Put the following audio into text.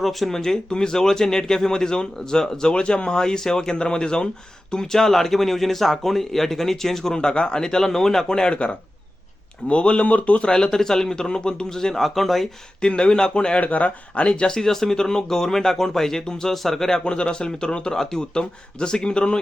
Option म्हणजे तुम्ही जवळच्या नेट कॅफेमध्ये जाऊन, जवळच्या महा ई सेवा केंद्रामध्ये जाऊन तुमच्या लाडकी बहीण योजनेचं अकाउंट या ठिकाणी चेंज करून टाका आणि त्याला नवीन अकाउंट ॲड करा. मोबाईल नंबर तोच राहिला तरी चालेल मित्रांनो, पण तुमचं जे अकाउंट आहे ते नवीन अकाउंट ॲड करा. आणि जास्तीत जास्त मित्रांनो, गव्हर्नमेंट अकाउंट पाहिजे. तुमचं सरकारी अकाउंट जर असेल मित्रांनो, तर अतिउत्तम. जसं की मित्रांनो.